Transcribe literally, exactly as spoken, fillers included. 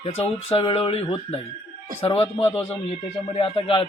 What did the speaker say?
त्याचा उपसा वेळोवेळी होत नाही. सर्वात महत्त्वाचं म्हणजे त्याच्यामध्ये आता गाळ.